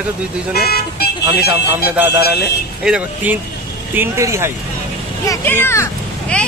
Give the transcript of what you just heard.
দুইজনে আমি সামনে দাঁড়ালে এই দেখো তিনটেরই হাই।